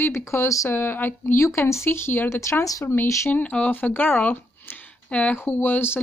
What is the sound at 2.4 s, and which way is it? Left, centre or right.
Speech, left.